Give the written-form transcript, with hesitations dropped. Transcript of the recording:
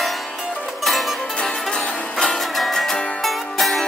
(no speech)